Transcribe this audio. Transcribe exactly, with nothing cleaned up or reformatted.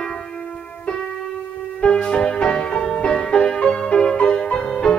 (no speech)